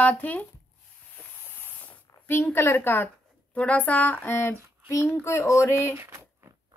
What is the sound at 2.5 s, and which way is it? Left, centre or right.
Speech, left.